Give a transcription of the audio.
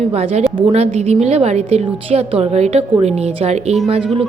বাজারে বোন আর দিদি মিলে বাড়িতে লুচি আর তরকারিটা করে নিয়েছে। আর এই মাছগুলো।